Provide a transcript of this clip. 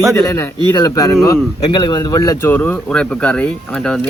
ஈரலை பாருங்க. எங்களுக்கு வந்து வெள்ளச்சோறு, உரைப்பு கறி, மற்ற வந்து.